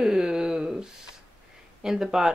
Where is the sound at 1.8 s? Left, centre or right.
Centre.